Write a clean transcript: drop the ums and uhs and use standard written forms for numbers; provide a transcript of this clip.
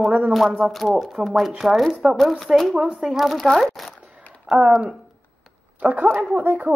Than the ones I've bought from Waitrose, but we'll see. We'll see how we go. I can't remember what they're called.